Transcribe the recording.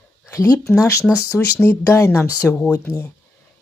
Хліб наш насущний дай нам сьогодні.